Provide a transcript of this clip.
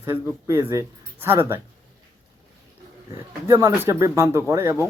Facebook পেজে ছাড়ে দেয়, যে মানুষকে বিভ্রান্ত করে এবং।